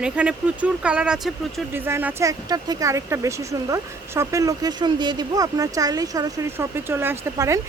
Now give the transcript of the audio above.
এখানে প্রচুর কালার আছে, প্রচুর ডিজাইন আছে, একটার থেকে আরেকটা বেশি সুন্দর। শপের লোকেশন দিয়ে দিব, আপনার চাইলেই সরাসরি শপে চলে আসতে পারেন।